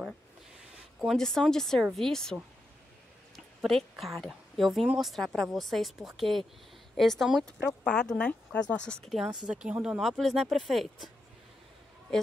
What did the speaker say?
Condição de serviço precária. Eu vim mostrar para vocês porque eles estão muito preocupados, né, com as nossas crianças aqui em Rondonópolis, né, prefeito?